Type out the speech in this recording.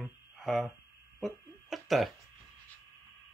What the?